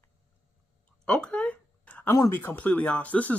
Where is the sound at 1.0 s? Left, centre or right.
Centre.